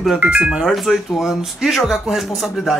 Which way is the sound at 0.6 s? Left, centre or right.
Centre.